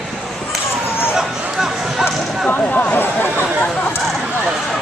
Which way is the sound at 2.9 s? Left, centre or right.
Left.